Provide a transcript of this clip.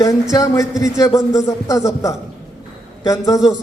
त्यांच्या मैत्रीचे बंध जपता जपता त्यांचा जो.